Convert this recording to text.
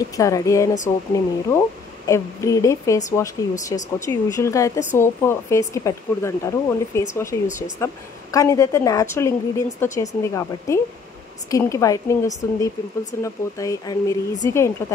ఇట్లా రెడీ అయిన సోప్ని మీరు ఎవ్రీడే ఫేస్ వాష్కి యూస్ చేసుకోవచ్చు. యూజువల్గా అయితే సోప్ ఫేస్కి పెట్టకూడదు అంటారు, only face wash use చేస్తాం. కానీ ఇదైతే న్యాచురల్ ఇంగ్రీడియంట్స్తో చేసింది కాబట్టి స్కిన్కి వైట్నింగ్ ఇస్తుంది, పింపుల్స్ ఉన్న పోతాయి. అండ్ మీరు ఈజీగా ఇంట్లో